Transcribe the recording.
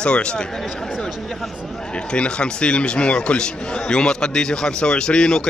25 كاينه 50 المجموع كلشي. اليوم تقديتي 25.